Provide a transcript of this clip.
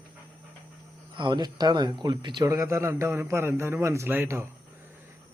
അവനിഷ്ടമാണ് കുളിപ്പിച്ചു കൊടുക്കാത്ത. അവന് പറയുന്നത് അവന് മനസ്സിലായിട്ടോ.